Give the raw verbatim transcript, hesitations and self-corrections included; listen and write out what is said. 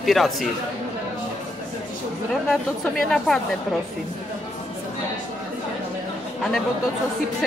Inspiracji. Zrovna to, co mě napadne, prosím. A nebo to, co si.